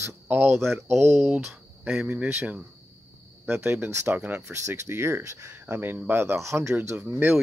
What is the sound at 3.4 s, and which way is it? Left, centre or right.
Speech, right.